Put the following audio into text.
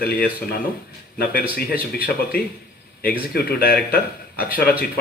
తెలియజేస్తున్నాను. నా పేరు CH Bhikshapathi, executive director, Akshara chit.